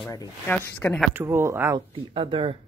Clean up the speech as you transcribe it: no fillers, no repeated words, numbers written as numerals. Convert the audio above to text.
Already. Now she's going to have to roll out the other